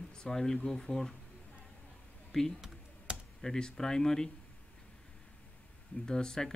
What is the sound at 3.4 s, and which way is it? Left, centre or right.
Speech, centre.